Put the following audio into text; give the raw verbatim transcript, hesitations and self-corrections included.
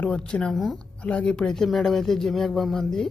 వచ్చినాము. అలాగే ఇప్పుడైతే మేడం అయితే జమియాకు పంపంది.